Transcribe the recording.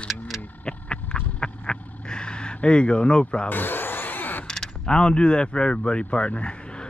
There you go, no problem. I don't do that for everybody, partner.